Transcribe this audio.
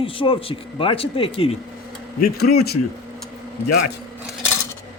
Шовчик, бачите, який він? Відкручую. Дядь.